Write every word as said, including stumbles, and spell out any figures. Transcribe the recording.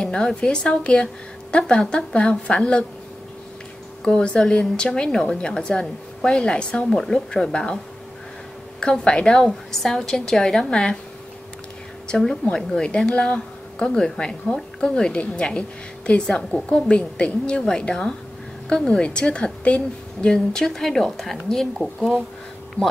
Nó ở phía sau kia, tấp vào tấp vào, phản lực. Cô Jolin cho máy nổ nhỏ dần, quay lại sau một lúc rồi bảo: Không phải đâu, sao trên trời đó mà. Trong lúc mọi người đang lo, có người hoảng hốt, có người định nhảy, thì giọng của cô bình tĩnh như vậy đó. Có người chưa thật tin, nhưng trước thái độ thản nhiên của cô, mọi